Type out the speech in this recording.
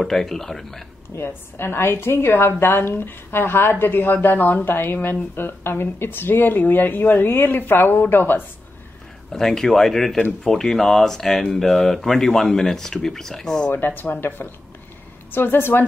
Title Ironman. Yes, and I think you have done, I heard that you have done on time, and I mean, it's really, you are really proud of us. Thank you. I did it in 14 hours and 21 minutes to be precise. Oh, that's wonderful. So just one